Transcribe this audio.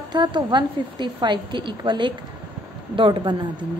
था तो 155 के इक्वल एक डॉट बना देंगे।